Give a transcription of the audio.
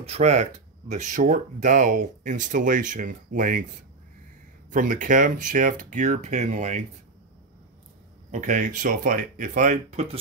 Subtract the short dowel installation length from the camshaft gear pin length. Okay, so if I put the